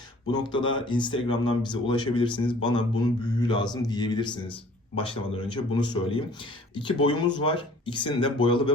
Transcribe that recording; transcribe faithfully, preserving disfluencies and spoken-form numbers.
Bu noktada Instagram'dan bize ulaşabilirsiniz. Bana bunun büyüğü lazım diyebilirsiniz. Başlamadan önce bunu söyleyeyim. İki boyumuz var. İkisinin de boyalı ve